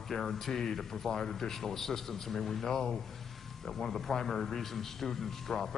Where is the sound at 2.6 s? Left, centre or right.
Centre.